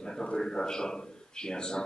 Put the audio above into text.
Megtakarítása, és ilyen.